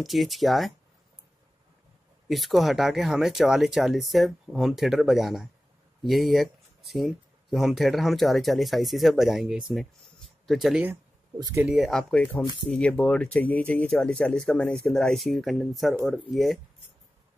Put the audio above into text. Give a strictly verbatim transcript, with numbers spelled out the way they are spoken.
चीज़ क्या है, इसको हटा के हमें चवालीस चालीस से होम थिएटर बजाना है। यही है सीन कि होम थिएटर हम चवालीस चालीस आई सी से बजाएंगे इसमें। तो चलिए उसके लिए आपको एक होम ये बोर्ड चाहिए ही चाहिए चवालीस चालीस का। मैंने इसके अंदर आई सी कंडेंसर और ये।